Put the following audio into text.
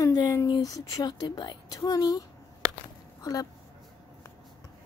And then you subtract it by 20. Hold up.